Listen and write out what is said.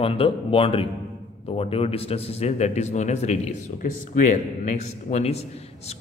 On the boundary, so whatever distance is there, that is known as radius. Okay, square. Next one is.